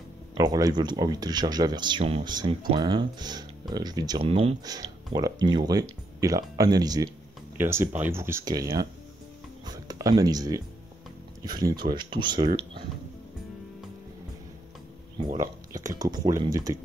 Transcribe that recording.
Alors là, ils veulent, ah oui, télécharger la version 5.1. Je vais dire non. Voilà, ignorer. Et là, analyser. Et là, c'est pareil, vous risquez rien. Vous faites analyser. Il fait le nettoyage tout seul. Voilà, il y a quelques problèmes détectés.